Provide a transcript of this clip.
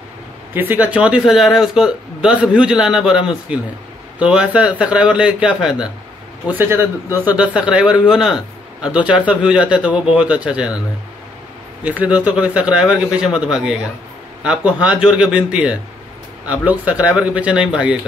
किसी का 34,000 है, उसको 10 व्यूज लाना बड़ा मुश्किल है, तो ऐसा सब्सक्राइबर लेके क्या फ़ायदा। उससे ज़्यादा दोस्तों 10 सब्सक्राइबर भी हो ना और 200-400 व्यूज आता है तो वो बहुत अच्छा चैनल है। इसलिए दोस्तों कभी सब्सक्राइबर के पीछे मत भागिएगा, आपको हाथ जोड़ के विनती है, आप लोग सब्सक्राइबर के पीछे नहीं भागिएगा।